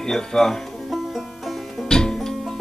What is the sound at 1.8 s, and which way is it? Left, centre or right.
Music, centre.